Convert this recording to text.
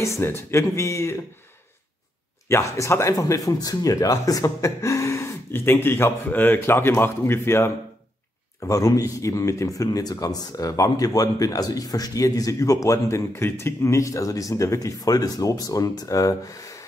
Nicht. Irgendwie, ja, es hat einfach nicht funktioniert, ja. Also, ich denke, ich habe klar gemacht ungefähr, warum ich eben mit dem Film nicht so ganz warm geworden bin. Also ich verstehe diese überbordenden Kritiken nicht, also die sind ja wirklich voll des Lobs und